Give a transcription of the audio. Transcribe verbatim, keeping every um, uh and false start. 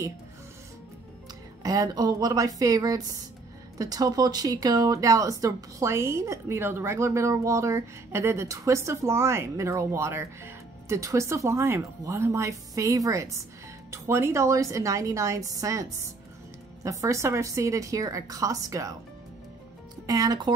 And oh, one of my favorites, the Topo Chico. Now it's the plain, you know, the regular mineral water, and then the Twist of Lime mineral water. The Twist of Lime, one of my favorites, twenty dollars and ninety-nine cents. The first time I've seen it here at Costco. And of course,